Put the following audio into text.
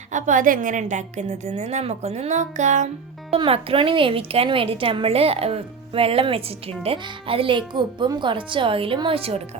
അപ്പോൾ അതെങ്ങനെ ഉണ്ടാക്കുന്നതെന്ന് നമുക്കൊന്ന് നോക്കാം. അപ്പോൾ മക്രോണി വേവിക്കാൻ വേണ്ടിയിട്ട് നമ്മൾ വെള്ളം വെച്ചിട്ടുണ്ട്. അതിലേക്ക് ഉപ്പും കുറച്ച് ഓയിലും ഒഴിച്ചു കൊടുക്കാം.